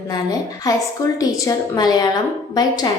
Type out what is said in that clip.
4 High school teacher Malayalam by.